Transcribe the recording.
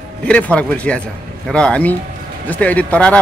धेरै फरक परिसकेको छ। र हामी जस्तै अहिले तरारा।